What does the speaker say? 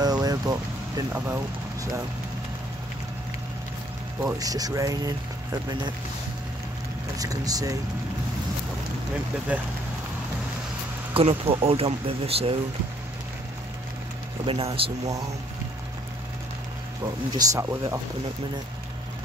Earlier, but didn't have out, so. But it's just raining at the minute, as you can see. I'm in bivvy. Gonna put hood on bivvy soon. It'll be nice and warm. But I'm just sat with it open at the minute.